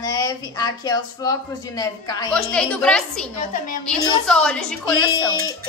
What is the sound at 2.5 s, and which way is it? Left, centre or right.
Speech, centre.